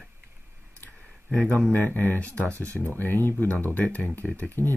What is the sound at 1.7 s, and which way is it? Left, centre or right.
Speech, left.